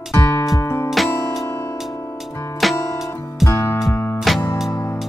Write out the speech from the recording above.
(no speech)